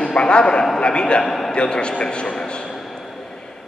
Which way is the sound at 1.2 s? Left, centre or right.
Centre.